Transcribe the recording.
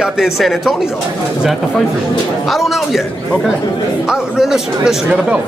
Out there in San Antonio. Is that the fight for you? I don't know yet. Okay. Listen. You got a belt.